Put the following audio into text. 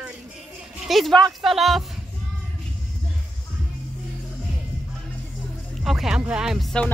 These rocks fell off. Okay, I'm glad I am so not.